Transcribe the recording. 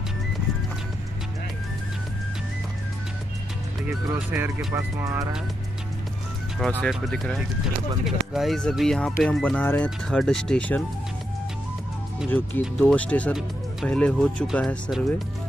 देखिए cross hair के पास वहाँ आ रहा है, क्रॉस हेयर पे दिख रहा है। गाइस अभी यहाँ पे हम बना रहे हैं थर्ड स्टेशन, जो कि 2 स्टेशन पहले हो चुका है सर्वे।